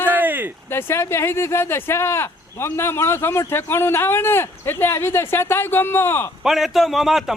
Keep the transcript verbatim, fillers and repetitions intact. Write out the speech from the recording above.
દશા બેહી દીધા દશા. ગામના માણસોમાં ઠેકાણું ના આવે ને એટલે આવી દશા થાય ગામમાં. પણ એ તો મામા.